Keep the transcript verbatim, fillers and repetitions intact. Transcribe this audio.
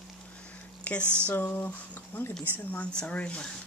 Queso, ¿cómo le dicen? Mozzarella.